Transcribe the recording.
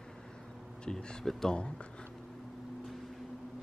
Jeez, a bit dark.